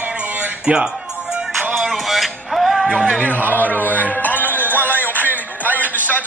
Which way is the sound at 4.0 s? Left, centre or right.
Left.